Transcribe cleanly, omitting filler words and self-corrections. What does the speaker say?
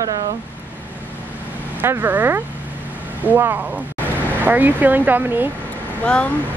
Photo ever. Wow. How are you feeling, Dominique? Well,